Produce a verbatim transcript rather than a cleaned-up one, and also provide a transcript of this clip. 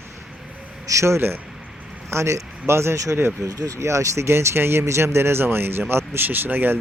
Şöyle, hani bazen şöyle yapıyoruz. Diyoruz ki ya işte gençken yemeyeceğim de ne zaman yiyeceğim? altmış yaşına geldim.